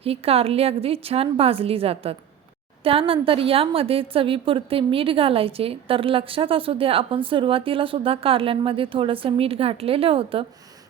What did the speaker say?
ही कारली अगदी छान भाजली जातात. त्यानंतर यामध्ये चवीपुरते मीठ घालायचे. तर लक्षात असू द्या, आपण सुरुवातीला सुद्धा कारल्यांमध्ये थोडंसं मीठ घातलेलं होतं.